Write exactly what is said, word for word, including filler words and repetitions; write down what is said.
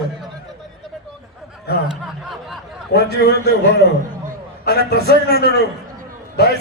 હા, પહોંચી હોય તો ઉભા રહો. અને પ્રસંગના અનુરૂપ ભાઈ.